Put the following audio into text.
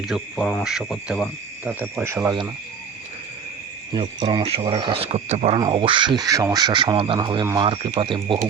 যোগ পরামর্শ করতে পারেন, তাতে পয়সা লাগে না। যোগ পরামর্শ করে কাজ করতে পারেন, অবশ্যই সমস্যার সমাধান হবে। মার কৃপাতে বহু।